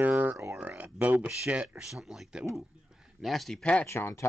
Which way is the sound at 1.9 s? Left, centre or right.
Centre.